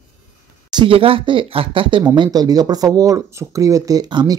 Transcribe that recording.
Si llegaste hasta este momento del video, por favor, suscríbete a mi